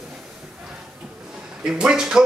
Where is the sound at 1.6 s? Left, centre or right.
Centre.